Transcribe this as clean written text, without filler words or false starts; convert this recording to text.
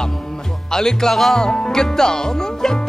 Allez Clara, get down.